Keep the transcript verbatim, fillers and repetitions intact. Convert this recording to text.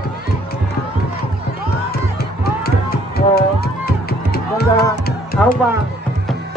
Con gà áo vàng.